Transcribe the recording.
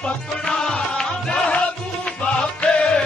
अपना महबूबा पे।